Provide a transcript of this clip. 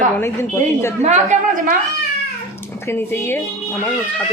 অনেকদিন পর, 3-4 দিন পর। মা কেমন আছে মা? আজকে নিতে গিয়ে আমার ছাদে।